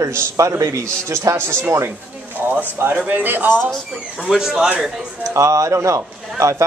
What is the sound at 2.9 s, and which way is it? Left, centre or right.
Speech, right.